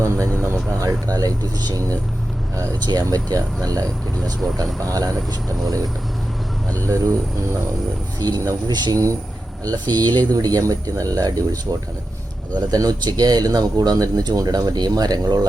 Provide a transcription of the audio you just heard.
വന്നു കഴിഞ്ഞാൽ നമുക്ക് അൾട്രാലൈറ്റ് ഫിഷിങ് ചെയ്യാൻ പറ്റിയ നല്ല കിടിലൻ സ്പോട്ടാണ്. പാലാനൊക്കെ ഇഷ്ടംപോലെ കിട്ടും. നല്ലൊരു ഫീലിംഗ്, നമുക്ക് ഫിഷിങ് നല്ല ഫീൽ ചെയ്ത് പിടിക്കാൻ പറ്റിയ നല്ല അടിപൊളി സ്പോട്ടാണ്. അതുപോലെ തന്നെ ഉച്ചയ്ക്കായാലും നമുക്ക് ഇവിടെ വന്നിരുന്ന് ചൂണ്ടിടാൻ പറ്റിയ ഈ മരങ്ങളുള്ള.